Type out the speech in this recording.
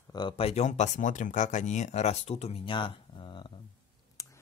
Пойдем посмотрим, как они растут у меня.